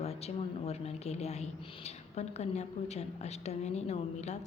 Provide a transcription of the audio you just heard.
म्हणून वर्णन केले आहे. पण कन्यापूजन अष्टमी आणि नवमीलाच.